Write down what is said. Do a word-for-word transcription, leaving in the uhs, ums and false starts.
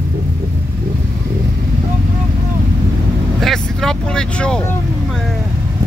Testi troppo leggio.